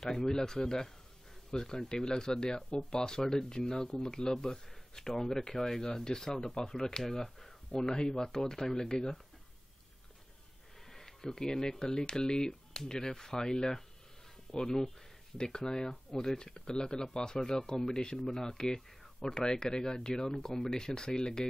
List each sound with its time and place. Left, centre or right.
0.0 s speech: centre
10.9 s speech: centre